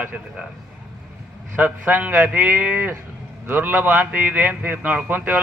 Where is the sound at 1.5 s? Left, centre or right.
Right.